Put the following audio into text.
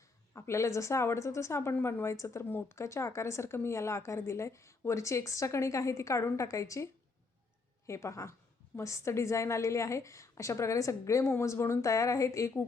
आपल्याला जसं आवडतं तसं आपण बनवायचं. तर मोदकाच्या आकारासारखं मी याला आकार दिला आहे. वरची एक्स्ट्रा कणिक आहे ती काढून टाकायची. हे पहा, मस्त डिझाईन आलेली आहे. अशा प्रकारे सगळे मोमोज बनवून तयार आहेत. एक.